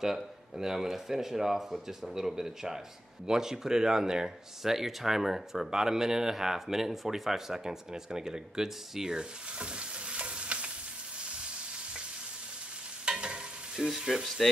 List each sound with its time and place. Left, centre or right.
0.0 s speech: centre
11.2 s frying: right
13.0 s stir: centre
13.8 s speech: centre